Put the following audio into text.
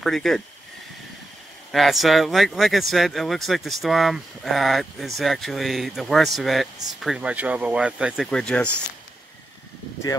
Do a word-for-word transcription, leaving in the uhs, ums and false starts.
Pretty good. Uh, so, like, like I said, it looks like the storm uh, is actually, the worst of it is pretty much over with. I think we're just dealing.